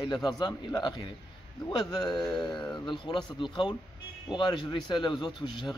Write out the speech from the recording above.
Ɛilat aẓan, ila axirih. D wa d lxulaṣa n lqawl, u ɣari ij n rrisala uzuɣ ad tt-wejjheɣ.